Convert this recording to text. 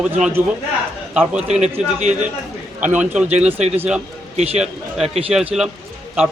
যুব। তারপর থেকে নেতৃত্ব দিতে দিতে আমি অঞ্চল জেনারেল সেক্রেটারি ছিলাম, কেশিয়ার ছিলাম।